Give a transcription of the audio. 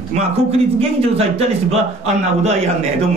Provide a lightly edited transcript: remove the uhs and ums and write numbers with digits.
まあ、国立劇場さ行ったりすればあんなことはやんねえと思う。